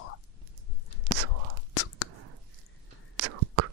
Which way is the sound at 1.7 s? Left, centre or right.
Left.